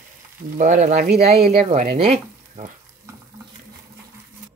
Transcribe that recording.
Bora lá virar ele agora, né? Ó.